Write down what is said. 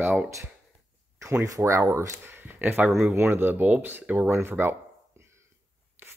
About 24 hours. And if I remove one of the bulbs, it will run for about